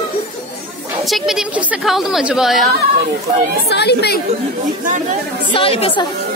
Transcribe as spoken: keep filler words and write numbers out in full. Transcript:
Çekmediğim kimse kaldı mı acaba ya? Salih Bey. Salih Bey.